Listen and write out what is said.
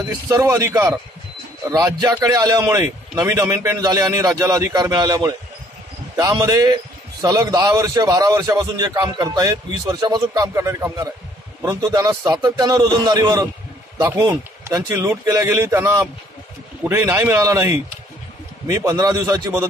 सर्व अधिकार राज्याकडे आल्यामुळे, नवीन अमेंडमेंट झाले आणि राज्याला अधिकार मिळाल्यामुळे त्यामध्ये सलग 10 वर्ष 12 वर्षापासून जे काम करतायत, 20 वर्षापासून काम करणारे कामगार आहेत, परंतु त्यांना सातत्यानं रोजंदारीवर दाखवून त्यांची लूट केल्या गेली, त्यांना कुठेही न्याय मिळाला नाही. मी 15 दिवसाची मुदत.